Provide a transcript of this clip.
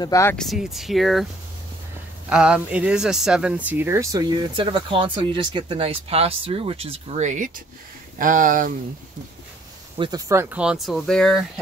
The back seats here, it is a 7-seater, so you, instead of a console, you just get the nice pass-through, which is great. With the front console there.